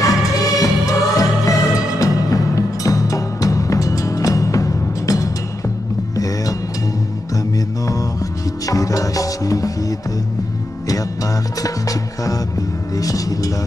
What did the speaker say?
É a conta menor que tiraste em vida, é a parte que te cabe deste lado.